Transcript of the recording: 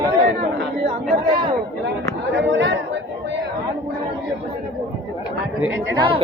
ఇది మార్కెట్.